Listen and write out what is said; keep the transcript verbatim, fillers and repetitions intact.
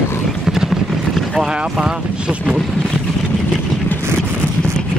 Og her er bare så smukt.